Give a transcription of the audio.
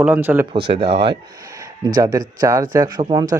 অঞ্চলে পৌঁছে দেওয়া হয়, যাদের চার্জ 150।